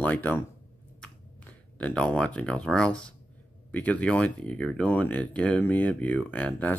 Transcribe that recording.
Like them, then don't watch and go somewhere else. Because the only thing you're doing is giving me a view, and that's